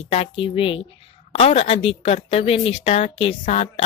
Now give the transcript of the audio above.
ताकि वे और अधिक कर्तव्य निष्ठा के साथ।